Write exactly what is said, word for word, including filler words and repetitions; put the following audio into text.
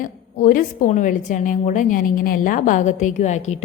ഒരു സ്പൂൺ വെളിച്ചെണ്ണയും കൂടെ ഞാനിങ്ങനെ എല്ലാ ഭാഗത്തേക്കും ആക്കിയിട്ട്.